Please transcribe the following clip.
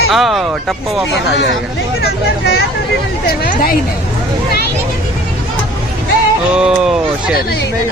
ओ टप्पा वापस आ जाएगा. नहीं. ओ शेट.